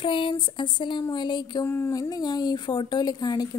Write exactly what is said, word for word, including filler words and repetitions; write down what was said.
Friends, അസ്സലാമു അലൈക്കും. ഇന്ന് ഞാൻ ഈ ഫോട്ടോയിൽ കാണിക്കുന്ന